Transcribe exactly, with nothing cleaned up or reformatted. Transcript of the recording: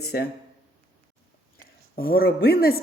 Горобина.